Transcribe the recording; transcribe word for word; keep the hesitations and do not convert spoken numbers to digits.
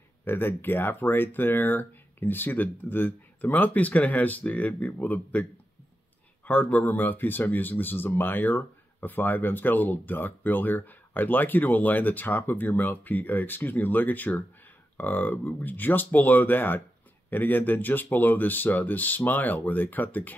That, that gap right there. Can you see the, the, the mouthpiece kind of has the, well, the, the hard rubber mouthpiece I'm using. This is the Meyer, a five M. It's got a little duck bill here. I'd like you to align the top of your mouthpiece, uh, excuse me, ligature, uh, just below that. And again, then just below this, uh, this smile where they cut the